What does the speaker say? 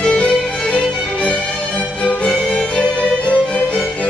(no speech)